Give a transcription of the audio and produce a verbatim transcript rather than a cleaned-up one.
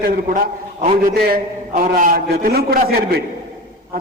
ಇದ್ರು ಕೂಡ ಅವ್ರ ಜೊತೆ ಅವರ ಜೊತೆನೂ ಕೂಡ ಸೇರ್ಬೇಡಿ.